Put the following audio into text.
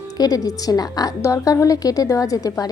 কেটে দিচ্ছি না, দরকার হলে কেটে দেওয়া যেতে পারে।